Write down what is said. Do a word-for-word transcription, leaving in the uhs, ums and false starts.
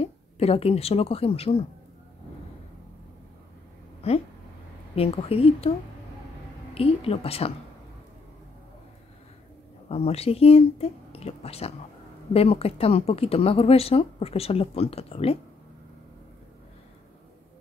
Pero aquí solo cogemos uno, ¿eh? Bien cogidito y lo pasamos. Vamos al siguiente y lo pasamos. Vemos que está un poquito más grueso porque son los puntos dobles.